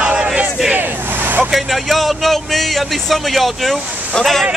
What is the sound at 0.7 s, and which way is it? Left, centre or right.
Vehicle, right.